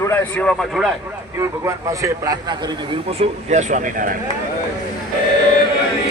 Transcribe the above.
જોડાય, સેવામાં જોડાય એવી ભગવાન પાસે પ્રાર્થના કરીને વિરમું છું. જય સ્વામિનારાયણ.